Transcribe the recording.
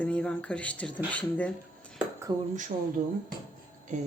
Ben karıştırdım. Şimdi kavurmuş olduğum